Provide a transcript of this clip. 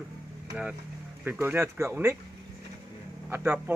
Nah, benggolnya juga unik. Ada.